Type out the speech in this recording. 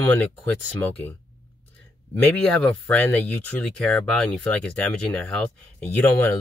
Someone to quit smoking. Maybe you have a friend that you truly care about and you feel like it's damaging their health and you don't want to